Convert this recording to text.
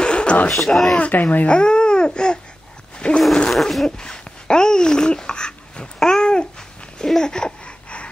Oh, she's got it. It's game over.